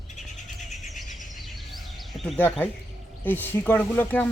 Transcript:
একটু দেখাই। এই শিকড়গুলোকে।